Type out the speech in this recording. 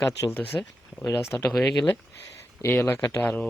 কাজ চলতেছে। ওই রাস্তাটা হয়ে গেলে এই এলাকাটা আরো।